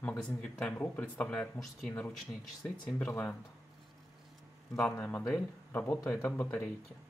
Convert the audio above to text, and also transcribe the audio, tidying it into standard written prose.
Магазин VIPTime.ru представляет мужские наручные часы Timberland. Данная модель работает от батарейки.